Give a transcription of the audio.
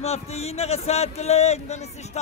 Auf die innere Seite legen, dann ist die.